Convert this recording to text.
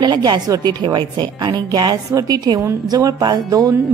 आपल्याला गॅसवरती ठेवायचं आहे आणि गॅसवरती ठेवून जवळपास 2